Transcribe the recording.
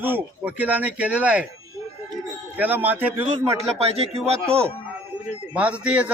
वकिलाने केलेला आहे, त्याला माथे फिरूच म्हटलं पाहिजे किंवा तो भारतीय.